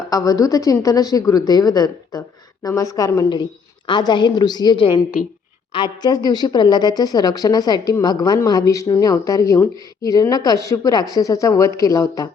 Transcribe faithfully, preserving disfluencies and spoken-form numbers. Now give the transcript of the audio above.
अवधूत चिंतन श्री गुरुदेव दत्त. नमस्कार मंडळी, आज आहे नृसिंह जयंती. आजच्याच दिवशी प्रल्हादाच्या संरक्षणासाठी भगवान महाविष्णूने अवतार घेऊन हिरण्यकश्यप राक्षसाचा वध केला होता.